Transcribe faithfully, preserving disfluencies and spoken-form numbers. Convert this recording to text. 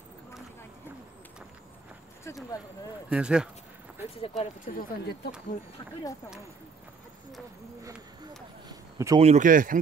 붙여준 거야, 저를. 안녕하세요. 멸치젓갈을 붙여줘서 이제 또 그걸 다 끓여서. 이쪽은 이렇게.